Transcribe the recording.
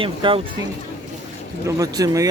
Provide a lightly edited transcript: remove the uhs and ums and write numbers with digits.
W Kaupthing. Zobaczymy.